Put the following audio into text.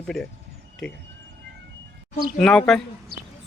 पिढी आहे. ठीक आहे. नाव काय?